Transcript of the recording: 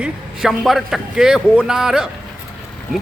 100% होणार.